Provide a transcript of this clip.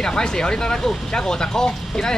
若歹势，予你等较久，才50块，今仔。